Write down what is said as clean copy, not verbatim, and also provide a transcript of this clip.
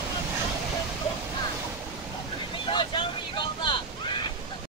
Mio, tell me you got that.